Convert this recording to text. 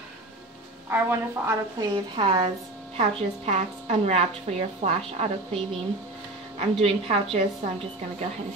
Our wonderful autoclave has pouches, packs, unwrapped for your flash autoclaving. I'm doing pouches, so I'm just going to go ahead and